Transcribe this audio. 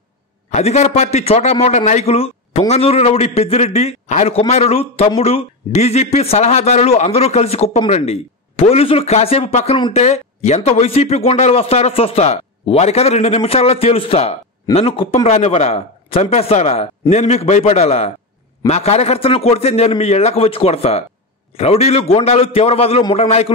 అధికార పార్టీ చోటామోటా నాయకులు, పుంగనూరు రౌడీ పెద్దిరెడ్డి, ఆయన కుమారుడు, తమ్ముడు, డీజీపీ సలహాదారులు అందరూ కలిసి కుప్పం రండి. పోలీసులు కాసేపు పక్కన ఉంటే ఎంత వైసీపీ గుండాలు వస్తారో చూస్తా. వారి కథ 2 నిమిషాల్లో తేలుస్తా. నన్ను కుప్పం రానివ్వరా? చంపేస్తారా? నేను మీకు భయపడాలా? మా కార్యకర్తలను కొడితే నేను మీ ఇళ్లకు వచ్చి కొడతా. రౌడీలు, గూండాలు, తీవ్రవాదులు, ముఠా నాయకులు.